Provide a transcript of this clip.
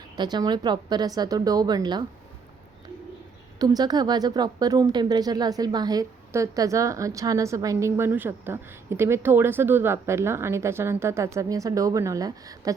त्याच्यामुळे प्रॉपर असा तो डो बनला. तुमचा खवा जर प्रॉपर रूम टेम्परेचरला असेल बाहेर तर त्याचा छान असं बाइंडिंग बनू शकतं. इथे मी थोडंसं दूध वापरलं आणि त्याच्यानंतर त्याचा मी असा डो बनवला आहे.